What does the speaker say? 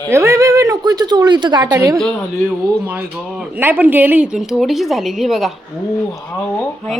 ए बाई, बाई, बाई, नको इथं चोळू, इथं गाठ आले. इथं झाले, ओ my God. नाही, पण गेले इथून, थोडीशी झालेली आहे बघा. ओ हा ओ. हाय.